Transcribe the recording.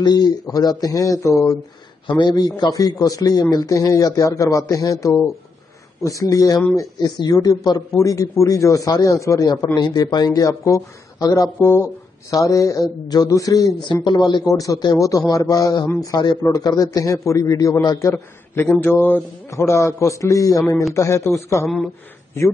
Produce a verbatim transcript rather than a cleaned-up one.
हो जाते हैं, तो हमें भी काफ़ी कॉस्टली ये मिलते हैं या तैयार करवाते हैं, तो इसलिए हम इस यूट्यूब पर पूरी की पूरी जो सारे आंसर यहाँ पर नहीं दे पाएंगे आपको। अगर आपको सारे जो दूसरी सिंपल वाले कोड्स होते हैं वो तो हमारे पास हम सारे अपलोड कर देते हैं पूरी वीडियो बनाकर, लेकिन जो थोड़ा कॉस्टली हमें मिलता है तो उसका हम यूट्यूब।